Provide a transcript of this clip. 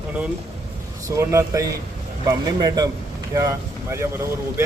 म्हणून सुवर्णाताई बामणे मॅडम ह्या माझ्याबरोबर उभ्या.